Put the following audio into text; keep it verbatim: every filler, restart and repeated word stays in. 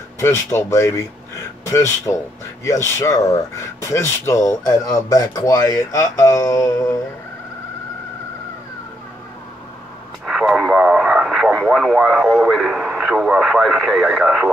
Pistol, baby. Pistol. Yes, sir. Pistol. And I'm back quiet. Uh-oh. From, uh, from one watt all the way to, to uh, five K I got flow.